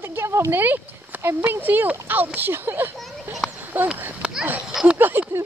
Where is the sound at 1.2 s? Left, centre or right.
Right.